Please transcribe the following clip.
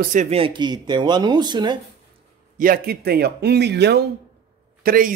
Você vem aqui, tem o anúncio, né? E aqui tem, ó, 1 milhão 3.